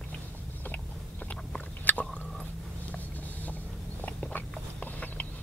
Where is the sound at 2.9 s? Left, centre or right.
Left.